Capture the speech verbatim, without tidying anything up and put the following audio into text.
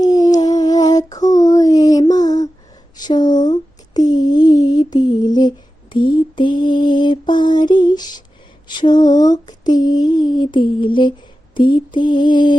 এক হয়ে মা, শক্তি দিলে দিতে পারিস, শক্তি দিলে দিতে।